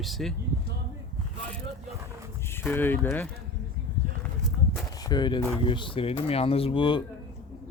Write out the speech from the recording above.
Şöyle şöyle de gösterelim. Yalnız bu